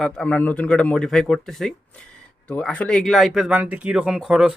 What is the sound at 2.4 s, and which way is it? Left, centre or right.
Speech, left.